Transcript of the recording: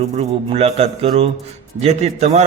રૂબરૂ મુલાકાત કરો, જેથી તમારા.